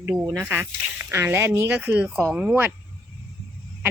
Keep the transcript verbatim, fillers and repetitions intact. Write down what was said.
ดูนะคะ อ่าและอันนี้ก็คือของงวด